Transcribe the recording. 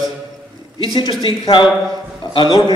It's interesting how an